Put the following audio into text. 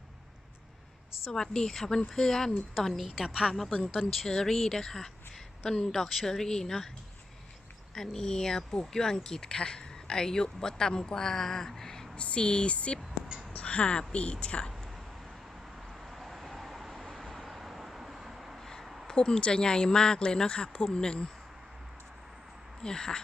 สวัสดีค่ะเพื่อนๆ ตอนนี้ก็พามาเบิ่งต้นเชอร์รี่เด้อค่ะ ต้นดอกเชอร์รี่เนาะ อันนี้ปลูกอยู่อังกฤษค่ะ อายุบ่ต่ำกว่า 45 ปีค่ะ พุ่มจะใหญ่มากเลยเนาะค่ะ พุ่มหนึ่งเนี่ยค่ะ